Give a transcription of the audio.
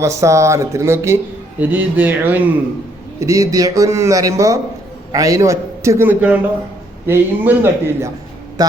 അവസാനത്തിൽ നോക്കി, റിദ്ഉൻ, റിദ്ഉൻ എന്ന് പറയുമ്പോൾ അതിന് ഒറ്റക്ക് നിൽക്കണുണ്ടോ? എയ്മലും തട്ടിയില്ല.